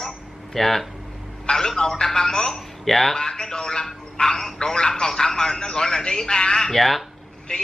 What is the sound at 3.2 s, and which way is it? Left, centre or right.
Speech, left.